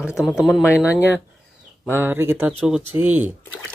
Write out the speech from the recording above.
Teman-teman mainannya. Mari kita cuci.